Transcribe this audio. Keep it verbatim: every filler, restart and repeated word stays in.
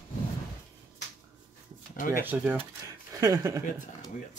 We actually do. We got time. We got